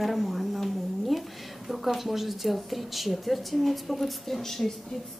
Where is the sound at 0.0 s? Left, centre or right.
Centre.